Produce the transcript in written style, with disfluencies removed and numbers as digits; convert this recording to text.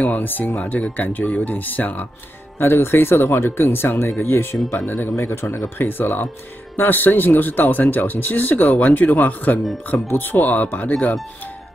王星嘛，这个感觉有点像啊。那这个黑色的话，就更像那个夜巡版的那个 Megatron 那个配色了啊。那身形都是倒三角形，其实这个玩具的话很不错啊，把这个。